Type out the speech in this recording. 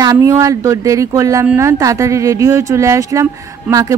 আমিও আর দেরি করলাম না, তাড়াতাড়ি রেডি হয়ে চলে আসলাম মাকে।